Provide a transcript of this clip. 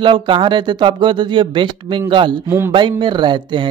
लाल कहाँ रहते हैं? तो आपको बता दिए वेस्ट बंगाल मुंबई में रहते हैं।